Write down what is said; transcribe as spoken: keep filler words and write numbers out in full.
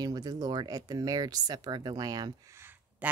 With the Lord at the marriage supper of the Lamb.